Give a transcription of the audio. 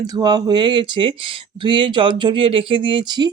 ধোয়া হয়ে গেছে, ধুয়ে জল ঝরিয়ে রেখে দিয়েছি।